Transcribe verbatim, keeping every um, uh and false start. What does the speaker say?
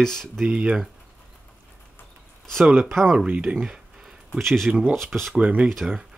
Is the uh, solar power reading, which is in watts per square meter.